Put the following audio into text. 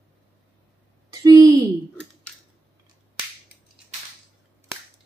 3.